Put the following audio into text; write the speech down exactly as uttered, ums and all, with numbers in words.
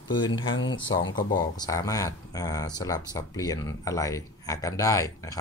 ปืนทั้งสองกระบอกสามารถสลับสับเปลี่ยนอะไหล่หากันได้นะครับ